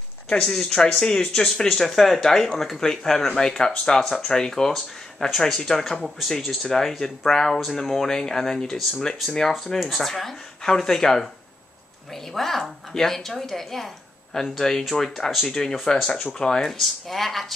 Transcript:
Okay, so this is Tracy, who's just finished her third day on the Complete Permanent Makeup Startup Training Course. Now, Tracy, you've done a couple of procedures today. You did brows in the morning and then you did some lips in the afternoon. That's right. How did they go? Really well. I really enjoyed it, yeah. And you enjoyed actually doing your first actual clients? Yeah,